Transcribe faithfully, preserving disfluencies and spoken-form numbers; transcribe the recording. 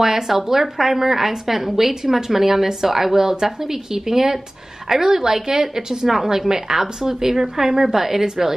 Y S L Blur Primer. I spent way too much money on this, so I will definitely be keeping it. I really like it. It's just not like my absolute favorite primer, but it is really